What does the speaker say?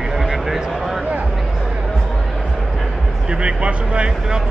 You had a good day so far? Yeah. Do you have any questions I can help you?